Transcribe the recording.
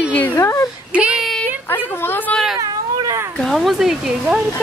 Llegar. ¿Qué? Hace como 2 horas. Acabamos de llegar.